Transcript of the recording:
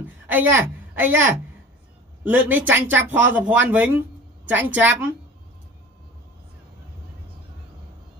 អីយ៉ាអីយ៉ាលើកនេះចាញ់ចាប់ផលសុភ័ណ្ឌវិញចាញ់ចាប់។